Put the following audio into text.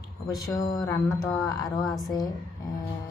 অবশ্য রান্না তো আরও আছে।